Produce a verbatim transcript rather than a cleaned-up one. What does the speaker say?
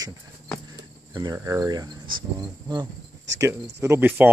In their area. So, well, it's get, it'll be fall.